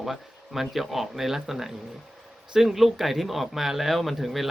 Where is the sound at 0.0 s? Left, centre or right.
Centre.